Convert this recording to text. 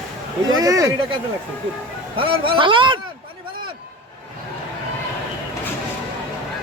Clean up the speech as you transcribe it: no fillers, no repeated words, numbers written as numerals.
ওই যে পানিটা কাজে লাগছে। ফালান, ফালান, ফালান! পানি ফালান।